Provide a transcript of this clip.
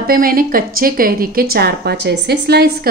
यहाँ पे मैंने कच्चे कैरी के 4-5 ऐसे स्लाइस।